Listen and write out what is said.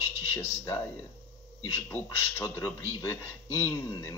Ci się zdaje, iż Bóg szczodrobliwy innym.